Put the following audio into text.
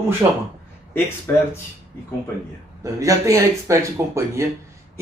Como chama? Expert e Companhia. Já tem a Expert e Companhia.